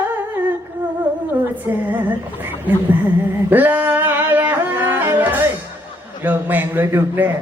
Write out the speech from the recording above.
ก็จะ ลำบาก ลาลา เฮ้ย เลิกแม่งเลยดึกแน่